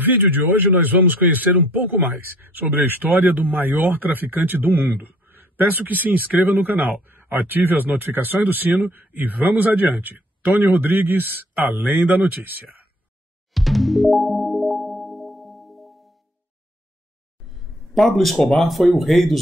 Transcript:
No vídeo de hoje nós vamos conhecer um pouco mais sobre a história do maior traficante do mundo. Peço que se inscreva no canal, ative as notificações do sino e vamos adiante. Toni Rodrigues, Além da Notícia. Pablo Escobar foi o rei dos